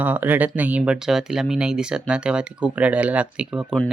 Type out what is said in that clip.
रडत नाही, बट जेव्हा तिला मी नाही दिसत ना, तेव्हा ती खूप रडायला लागते किंवा कोण.